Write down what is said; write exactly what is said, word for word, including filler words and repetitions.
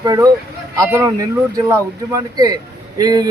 చెప్పాడు. అతను నెల్లూరు జిల్లా ఉద్యమానికి ఈ.